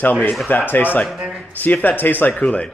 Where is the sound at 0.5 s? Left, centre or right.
Left.